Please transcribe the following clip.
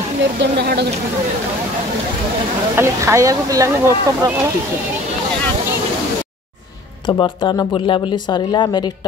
ମେରୁଦଣ୍ଡ ହାଡ଼। ଖାଲି ଖାଇବାକୁ ପିଲାଙ୍କୁ ଭୋକ ପ୍ରବଳ। ତ ବର୍ତ୍ତମାନ ବୁଲାବୁଲି ସରିଲା, ଆମେ ରିଟର୍ନ।